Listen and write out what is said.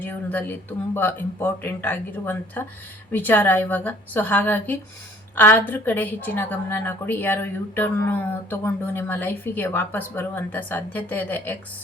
ಜೀವನದಲ್ಲಿ ತುಂಬ ಇಂಪಾರ್ಟೆಂಟ್ ಆಗಿರುವಂಥ ವಿಚಾರ ಇವಾಗ. ಸೊ ಹಾಗಾಗಿ ಅದ್ರ ಕಡೆ ಹೆಚ್ಚಿನ ಗಮನನ ಕೊಡಿ. ಯಾರೋ ಯೂಟರ್ನು ತಗೊಂಡು ನಿಮ್ಮ ಲೈಫಿಗೆ ವಾಪಸ್ ಬರುವಂಥ ಸಾಧ್ಯತೆ ಇದೆ. ಎಕ್ಸ್.